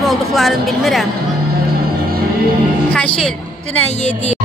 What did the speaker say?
Olduqlarını bilmirəm. Xəşil, dünən yedi.